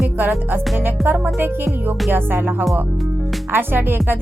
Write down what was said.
करत असलेले कर्म देखील योग्य असायला हवं. आषाढी.